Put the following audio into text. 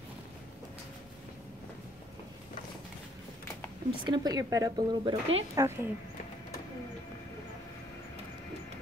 I'm just gonna put your bed up a little bit, okay? Okay.